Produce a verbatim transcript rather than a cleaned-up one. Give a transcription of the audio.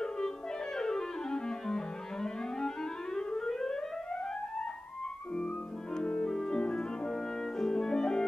(no speech)